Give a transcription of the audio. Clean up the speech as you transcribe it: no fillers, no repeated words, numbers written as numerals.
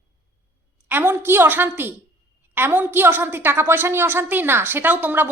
এমন কি অশান্তি, এমন কি অশান্তি? টাকা পয়সা নিয়ে অশান্তি না, সেটাও তোমরা।